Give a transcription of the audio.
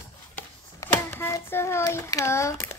这还有最后一盒。